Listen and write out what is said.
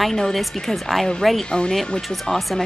I know this because I already own it, which was awesome. I